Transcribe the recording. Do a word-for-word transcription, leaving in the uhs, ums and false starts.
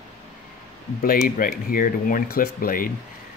blade right here, the Wharncliffe blade.